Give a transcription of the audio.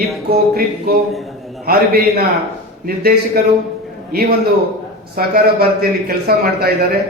ಇಫ್ಕೋ, ಕ್ರಿಬ್ಕೋ, RBIನ ನಿರ್ದೇಶಕರು ಈ ಒಂದು ಸಹಕಾರ ಭಾರತಿಯಲ್ಲಿ ಕೆಲಸ ಮಾಡ್ತಾ ಇದ್ದಾರೆ.